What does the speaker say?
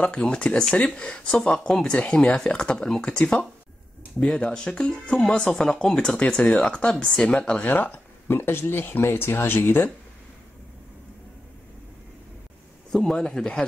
يمثل السالب. سوف أقوم بتلحيمها في أقطاب المكثفة بهذا الشكل، ثم سوف نقوم بتغطية هذه الأقطاب باستعمال الغراء من أجل حمايتها جيدا. ثم نحن بحاجة.